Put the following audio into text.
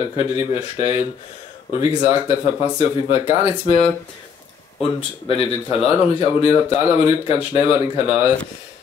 Dann könnt ihr die mir stellen. Und wie gesagt, dann verpasst ihr auf jeden Fall gar nichts mehr. Und wenn ihr den Kanal noch nicht abonniert habt, dann abonniert ganz schnell mal den Kanal.